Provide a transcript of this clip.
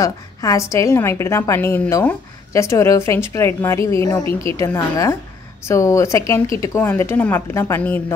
Hair style நம்ம இப்படி தான் பண்ணியிருந்தோம். ஜஸ்ட் ஒரு ஃப்ரெஞ்ச் ப்ரைட் மாதிரி வேணும் அப்படின்னு கேட்டிருந்தாங்க. ஸோ செகண்ட் கிட்டுக்கும் வந்துட்டு நம்ம அப்படி தான் பண்ணியிருந்தோம்.